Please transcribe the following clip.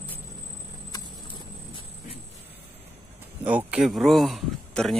Oke bro, ternyata.